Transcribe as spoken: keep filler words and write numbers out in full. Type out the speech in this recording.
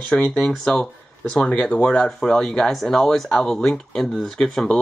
Or anything, so just wanted to get the word out for all you guys, and always I will link in the description below.